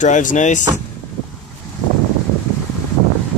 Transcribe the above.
Drives nice.